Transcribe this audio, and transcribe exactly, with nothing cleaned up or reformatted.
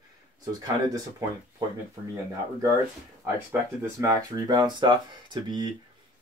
So it's kind of disappointment for me in that regard. I expected this max rebound stuff to be